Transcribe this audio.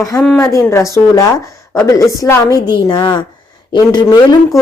முஹம்மதின் ரசூலா வபில் இஸ்லாமி தீனா என்று மேலும்.